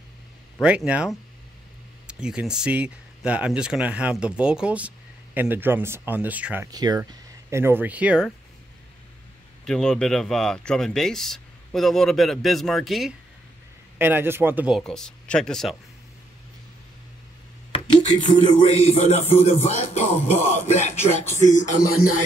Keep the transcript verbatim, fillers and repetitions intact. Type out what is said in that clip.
Right now, you can see that I'm just gonna have the vocals and the drums on this track here. And over here, do a little bit of uh, drum and bass with a little bit of Biz Markie, and I just want the vocals. Check this out. Looking through the rave and I feel the vibe pump up. Black tracksuit and my Nike.